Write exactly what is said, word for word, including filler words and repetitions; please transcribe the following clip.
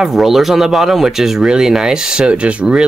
Have rollers on the bottom, which is really nice, so it just really